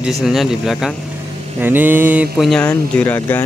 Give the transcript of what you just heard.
Dieselnya di belakang. Nah, ini punyaan juragan.